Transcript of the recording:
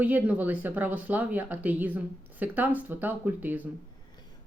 Поєднувалися православ'я, атеїзм, сектантство та окультизм.